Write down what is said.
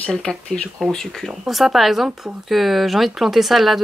Ciel cacté je crois, ou succulent. Pour ça par exemple, pour que j'ai envie de planter ça là.